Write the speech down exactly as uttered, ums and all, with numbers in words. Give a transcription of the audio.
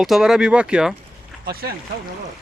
Oltalara bir bak ya. Hasan.